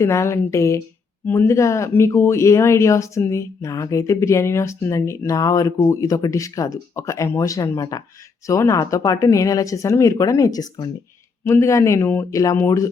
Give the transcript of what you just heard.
తినాలంటే ముందుగా మీకు ఏం ఐడియా వస్తుంది? నాకైతే బిర్యానీనే వస్తుందండి. నా వరకు ఇదొక డిష్ కాదు, ఒక ఎమోషన్ అనమాట. సో, నాతో పాటు నేను ఎలా చేశానో మీరు కూడా నేర్చేసుకోండి. ముందుగా నేను ఇలా 3